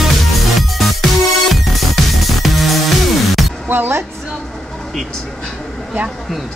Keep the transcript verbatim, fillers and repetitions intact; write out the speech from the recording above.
Well, let's Eat. Yeah. Hmm.